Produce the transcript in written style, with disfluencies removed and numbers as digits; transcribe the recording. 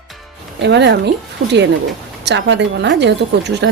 এবারে আমি ফুটিয়ে নেব, চাপা দেব না, যেহেতু কচুটা।